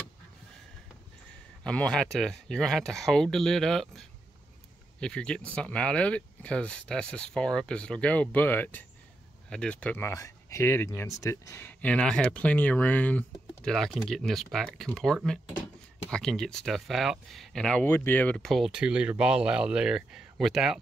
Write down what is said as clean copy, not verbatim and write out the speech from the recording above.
You're gonna have to hold the lid up if you're getting something out of it, because that's as far up as it'll go. But I just put my head against it, and I have plenty of room that I can get in this back compartment. I can get stuff out, and I would be able to pull a 2-liter bottle out of there without